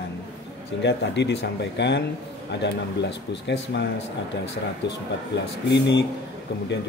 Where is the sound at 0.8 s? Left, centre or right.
Left.